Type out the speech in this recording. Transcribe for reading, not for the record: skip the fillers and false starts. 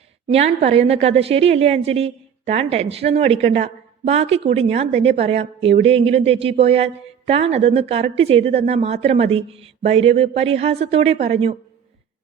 ഞാൻ പറയുന്ന കഥ ശരിയല്ലേ അഞ്ജലി? താൻ ടെൻഷനൊന്നും അടിക്കണ്ട. ബാക്കി കൂടി ഞാൻ തന്നെ പറയാം. എവിടെയെങ്കിലും തെറ്റിപ്പോയാൽ താൻ അതൊന്ന് കറക്റ്റ് ചെയ്തു തന്നാൽ മാത്രം മതി. ഭൈരവ് പരിഹാസത്തോടെ പറഞ്ഞു.